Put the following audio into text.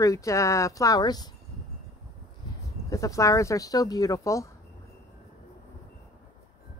Flowers, because the flowers are so beautiful.